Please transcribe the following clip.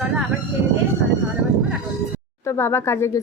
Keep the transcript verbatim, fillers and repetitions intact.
চলো আবার খেয়ে নিয়ে তাহলে খাওয়া দাওয়ার সময় দেখা হচ্ছে। তো বাবা কাজে গেছে।